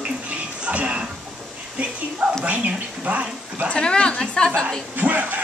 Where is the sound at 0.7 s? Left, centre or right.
Right.